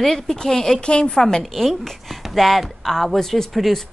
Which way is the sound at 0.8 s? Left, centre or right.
Left.